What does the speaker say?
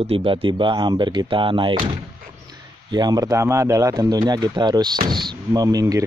Tiba-tiba ampere kita naik. Yang pertama adalah tentunya kita harus meminggirkan.